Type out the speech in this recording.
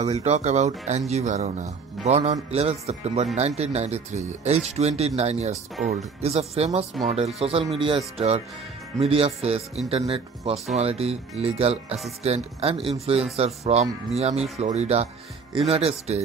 I will talk about Angie Varona. Born on 11 September 1993, age 29 years old, is a famous model, social media star, media face, internet personality, legal assistant and influencer from Miami, Florida, United States.